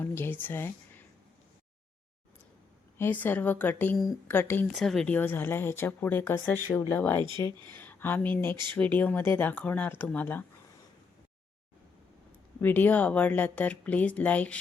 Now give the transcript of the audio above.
घ्यायचं आहे. हे सर्व कटिंगचा व्हिडिओ झाला. ह्याच्या पुढे कसं शिवलं पाहिजे हा मी नेक्स्ट व्हिडिओमध्ये दाखवणार तुम्हाला. व्हिडिओ आवडला तर प्लीज लाईक.